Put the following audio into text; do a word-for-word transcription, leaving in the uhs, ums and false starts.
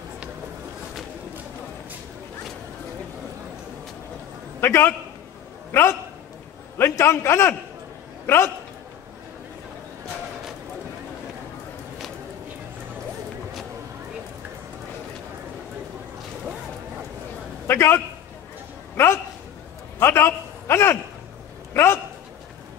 Tegak, gerak, lencang kanan, gerak. Tegak, gerak, hadap kanan, gerak.